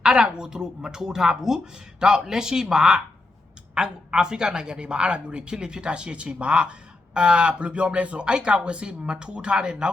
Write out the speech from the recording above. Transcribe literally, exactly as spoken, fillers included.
အဲ့ဒါကိုသူတို့မထိုးထားဘူး။တော့လက်ရှိမှာအာဖရိကနိုင်ငံတွေမှာအဲ့ဒါမျိုးတွေဖြစ်လေဖြစ်တာရှိတဲ့အချိန်မှာအာဘယ်လိုပြောမလဲဆိုတော့အဲ့ကာကွယ်ဆေးမထိုးထားတဲ့နောက်။